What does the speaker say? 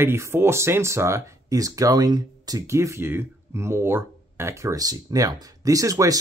84 sensor is going to give you more accuracy. Now, this is where